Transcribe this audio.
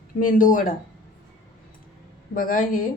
मेंदूवडा. बघा हे.